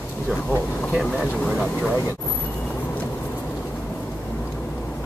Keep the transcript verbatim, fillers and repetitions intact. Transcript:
These are whole. I can't imagine where that dragon.